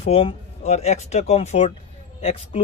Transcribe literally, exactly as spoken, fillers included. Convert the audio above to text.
Foam और extra comfort exclusive.